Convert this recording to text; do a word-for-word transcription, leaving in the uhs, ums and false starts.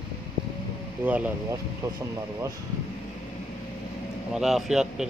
Düveler var, tosunlar var. Ama daha fiyat belli.